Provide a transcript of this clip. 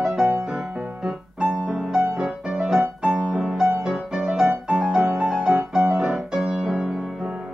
(no speech)